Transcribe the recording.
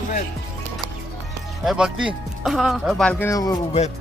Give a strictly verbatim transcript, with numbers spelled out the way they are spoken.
ए भक्ती, हा. बाल्कनी उभे आहेत.